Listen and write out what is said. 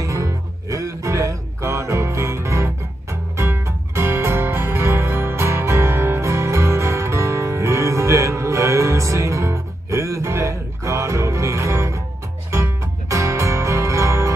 Yhden kadotin. Yhden löysin, yhden kadotin.